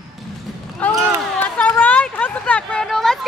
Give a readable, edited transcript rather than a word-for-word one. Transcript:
Oh, that's all right. Hustle back, Randall. Let's